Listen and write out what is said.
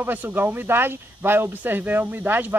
Vai sugar a umidade, vai absorver a umidade, vai